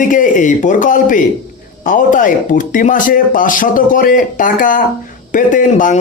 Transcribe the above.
এই প্রকল্পে আওতায় প্রতি মাসে 500 করে টাকা পেতেন।